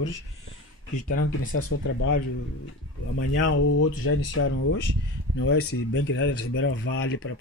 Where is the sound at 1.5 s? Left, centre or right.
Left.